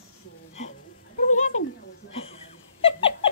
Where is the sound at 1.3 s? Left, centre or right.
Left.